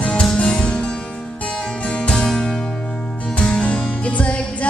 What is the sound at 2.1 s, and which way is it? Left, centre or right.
Music, centre.